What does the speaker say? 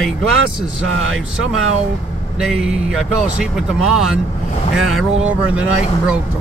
Glasses, I fell asleep with them on, and I rolled over in the night and broke them.